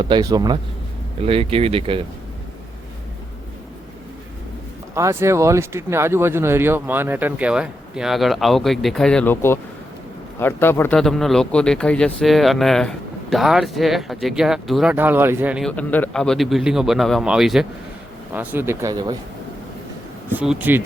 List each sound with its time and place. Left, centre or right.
0.0 s speech: centre
4.9 s speech: centre
20.3 s speech: centre